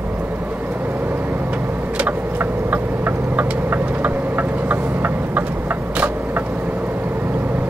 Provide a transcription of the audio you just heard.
(no speech)